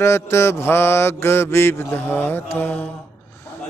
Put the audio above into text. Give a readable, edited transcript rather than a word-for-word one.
ভাগ্য বিধাতা।